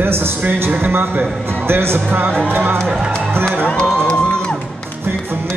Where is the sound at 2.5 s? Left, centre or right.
Right.